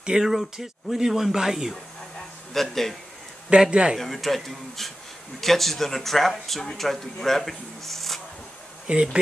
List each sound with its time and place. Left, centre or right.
0.2 s speech: centre
2.5 s speech: centre
3.4 s speech: centre
4.0 s speech: centre
8.8 s speech: centre